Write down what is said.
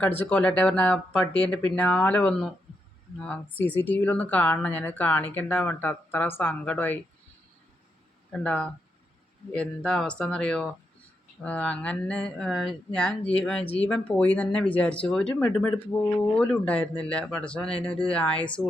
കടിച്ച് കൊല്ലട്ടെ പറഞ്ഞ പട്ടി എന്റെ പിന്നാലെ വന്നു. CCTVയിലൊന്ന് കാണണം, ഞാൻ കാണിക്കണ്ട കേട്ടോ, അത്ര സങ്കടമായി. കണ്ടാ എന്താ അവസ്ഥ എന്നറിയോ? അങ്ങനെ ഞാൻ ജീവൻ പോയി തന്നെ വിചാരിച്ചു. ഒരു മിടുമിടുപ്പ് പോലും ഉണ്ടായിരുന്നില്ല. പടച്ചോൻ അതിനൊരു ആയുസ്.